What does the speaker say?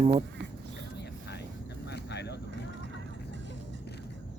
ໝົດ. ฉันมาถ่ายแล้วตรงนี้.